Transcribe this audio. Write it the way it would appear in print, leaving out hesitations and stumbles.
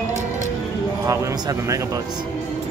Oh, we almost had the Megabucks.